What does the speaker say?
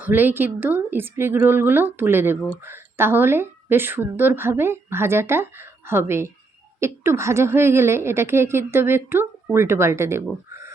হলেই কিন্তু স্প্রিং রোলগুলো তুলে দেব, তাহলে বেশ সুন্দরভাবে ভাজাটা হবে। একটু ভাজা হয়ে গেলে এটাকে কিন্তু আমি একটু উল্টে পাল্টে দেব।